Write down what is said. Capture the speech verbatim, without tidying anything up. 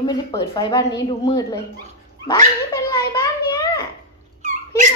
ไม่ได้เปิดไฟบ้านนี้ดูมืดเลย บ้านนี้เป็นไรบ้านเนี้ย พี่